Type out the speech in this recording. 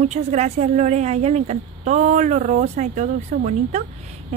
Muchas gracias, Lore. A ella le encantó lo rosa y todo eso bonito.